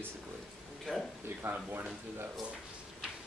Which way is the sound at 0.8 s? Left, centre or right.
Centre.